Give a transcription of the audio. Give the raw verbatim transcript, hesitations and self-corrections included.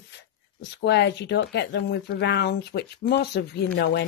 The squares, you don't get them with the rounds, which most of you know anyway.